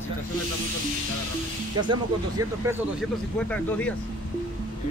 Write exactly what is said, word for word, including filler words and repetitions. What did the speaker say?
La situación está muy complicada, Ramón. ¿Qué hacemos con doscientos pesos, doscientos cincuenta en dos días?